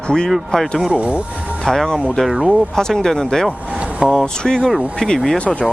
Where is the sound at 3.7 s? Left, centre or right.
Right.